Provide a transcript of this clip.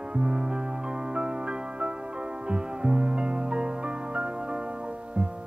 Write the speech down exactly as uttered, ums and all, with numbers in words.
(no speech)